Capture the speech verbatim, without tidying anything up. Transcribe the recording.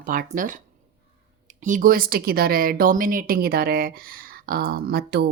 Partner egoistic ಇದ್ದಾರೆ, dominating ಇದ್ದಾರೆ ಮತ್ತು.